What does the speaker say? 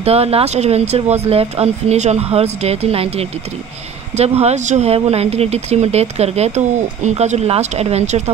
The Last Adventure was left unfinished on Hirsch death in 1983। जब हर्ष जो है वो 1983 में डेथ कर गए तो उनका जो लास्ट एडवेंचर था।